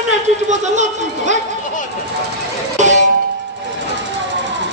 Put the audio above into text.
नहीं पीटबो तऽ मत पीटबै।